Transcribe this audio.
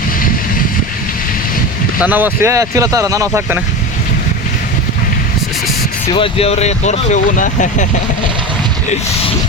ನನ್ನ ವಸ್ತು ಚೀಲ ತಾರ, ನಾನು ಹೊಸ ಹಾಕ್ತಾನೆ. ಶಿವಾಜಿ ಅವರೇ, ತೋರಿಸಿ ಹೂನ.